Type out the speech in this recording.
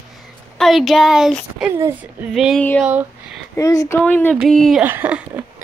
Alright guys, in this video, there's going to be